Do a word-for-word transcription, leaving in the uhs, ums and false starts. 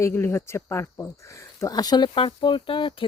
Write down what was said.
এগুলি হচ্ছে পার্পল। তো আসলে পার্পলটা।